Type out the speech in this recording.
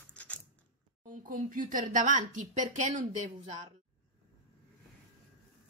Un computer davanti, perché non devo usarlo?